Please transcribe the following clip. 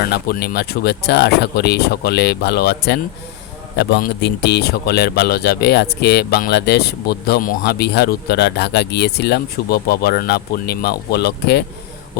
পূর্ণিমার শুভেচ্ছা। আশা করি সকলে ভালো আছেন এবং দিনটি সকলের ভালো যাবে। আজকে বাংলাদেশ বৌদ্ধ মহাবিহার উত্তরা ঢাকা গিয়েছিলাম শুভ প্রবারণা পূর্ণিমা উপলক্ষে।